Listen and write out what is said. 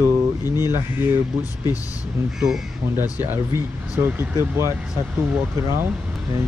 So inilah dia boot space untuk Honda CR-V. So kita buat satu walk around dan